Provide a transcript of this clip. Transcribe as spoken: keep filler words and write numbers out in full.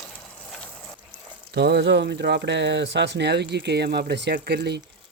તો હવે જો મિત્રો, આપણે સાસણી આવી ગઈ કે એમ આપણે ચેક કરી લઈ.